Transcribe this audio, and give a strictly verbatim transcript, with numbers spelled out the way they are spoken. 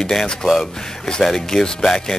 Dance Club is that it gives back.